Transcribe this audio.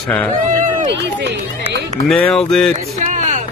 Hat. That's amazing. Nailed it. Good job.